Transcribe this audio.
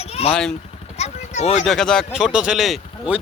মাহিম, ওই দেখা যাক ছোট ছেলে ওই।